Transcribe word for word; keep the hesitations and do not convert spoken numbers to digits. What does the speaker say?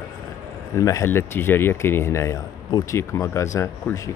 المحلات التجارية كاينين هنايا، boutique، magasin، كلشي.